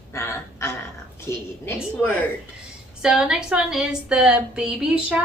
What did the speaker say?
นะโอเค Next word. So next one is the baby shower.